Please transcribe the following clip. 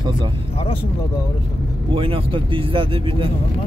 Arasında da orası. Oynaq da dizdədir, bir də.